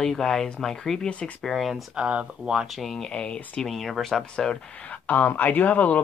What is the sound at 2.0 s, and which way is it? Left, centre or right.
Speech, centre.